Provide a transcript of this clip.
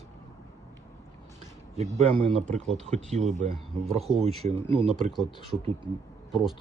Якби ми, наприклад, хотіли би, враховуючи, ну, наприклад, що тут просто.